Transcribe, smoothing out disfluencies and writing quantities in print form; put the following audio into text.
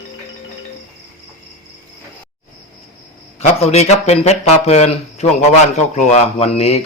ครับสวัสดีครับเป็นเพชรพาเพลินช่วงพ่อบ้านเข้าครัววันนี้